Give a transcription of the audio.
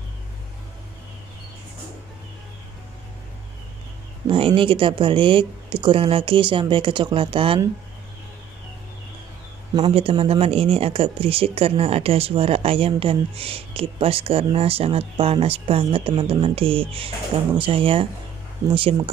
Nah, ini kita balik, digoreng lagi sampai kecoklatan. Maaf ya teman-teman, ini agak berisik karena ada suara ayam dan kipas karena sangat panas banget teman-teman di kampung saya musim.